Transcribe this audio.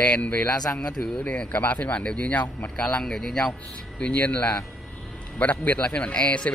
Đèn về la răng các thứ thì cả ba phiên bản đều như nhau, mặt ca lăng đều như nhau. Tuy nhiên là và đặc biệt là phiên bản ECVT.